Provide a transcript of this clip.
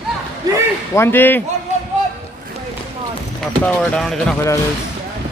1D. Or forward, I don't even know who that is.